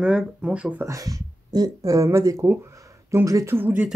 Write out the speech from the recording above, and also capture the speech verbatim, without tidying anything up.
Meubles, mon chauffage et euh, ma déco. Donc je vais tout vous détailler.